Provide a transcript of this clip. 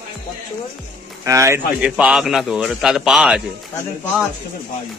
হ্যাঁ, এ পাক না তো, তাদের পা আছে। তাদের পা আছে।